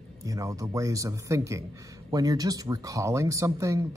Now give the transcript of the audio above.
You know, the ways of thinking. When you're just recalling something,